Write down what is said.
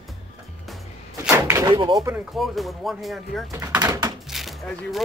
You're able to open and close it with one hand here. As you